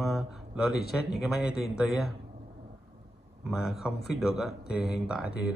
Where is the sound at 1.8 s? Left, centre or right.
Centre.